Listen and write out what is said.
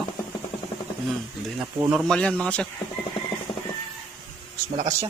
Hindi na po normal yan mga sir. Mas malakas yan.